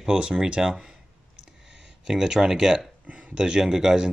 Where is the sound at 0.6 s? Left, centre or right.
Centre.